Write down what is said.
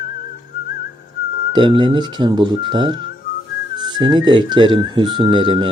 Demlenirken bulutlar, seni de eklerim hüzünlerime.